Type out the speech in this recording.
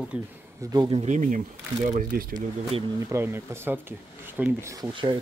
С долгим временем, да, воздействия долгого времени, неправильной посадки, что-нибудь случается.